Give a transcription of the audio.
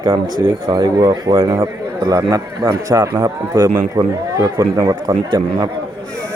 การซื้อขายวัวควายนะครับ ตลาดนัดบ้านชาตินะครับอำเภอเมืองพลอำเภอพลจังหวัดขอนแก่นนะครับ